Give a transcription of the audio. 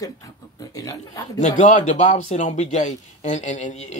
Now, God, the Bible said don't be gay, and.